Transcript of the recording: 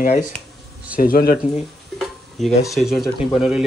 Guys Schezwan चटणी, ही guys Schezwan चटणी बनवलेली.